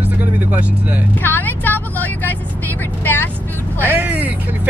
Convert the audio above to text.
Is going to be the question today? Comment down below your guys' favorite fast food place. Hey, can you